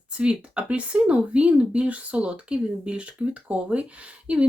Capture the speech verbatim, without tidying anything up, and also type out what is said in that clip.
Цвіт апельсину, він більш солодкий, він більш квітковий і він